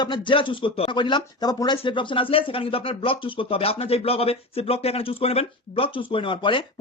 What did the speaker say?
আপনার জেলা চুজ করতে হবে। করে নিলাম। তারপর পুনরায় সিলেক্ট অপশন আসলে সেখানে কিন্তু আপনার ব্লক চুজ করতে হবে। আপনার যেই ব্লক হবে সেই ব্লকটা এখানে চুজ করে নেবেন। ব্লক চুজ করে নেওয়ার পরে।